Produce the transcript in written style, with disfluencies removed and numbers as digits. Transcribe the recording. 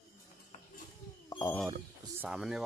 और सामने।